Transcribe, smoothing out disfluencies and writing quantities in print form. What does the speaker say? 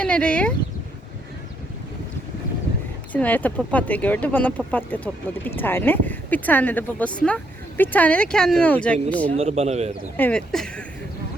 Nereye? Çınar papatya gördü. Bana papatya topladı bir tane. Bir tane de babasına. Bir tane de kendine alacakmış. Kendine onları bana verdi. Evet.